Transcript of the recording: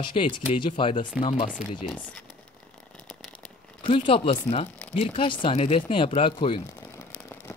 Başka etkileyici faydasından bahsedeceğiz. Kül tablasına birkaç tane defne yaprağı koyun.